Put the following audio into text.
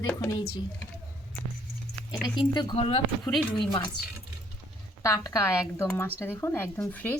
দেখুন এই যে এটা কিন্তু ঘরোয়া পুকুরে রুই মাছ, টাটকা একদম। মাছটা দেখুন একদম ফ্রেশ।